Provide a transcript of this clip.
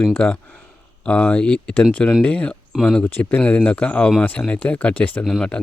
ఇంకా ఇతను చూడండి, మనకు చెప్పాను కదా ఇందాక, ఆవు మాంసాన్ని అయితే కట్ చేస్తాడు అనమాట.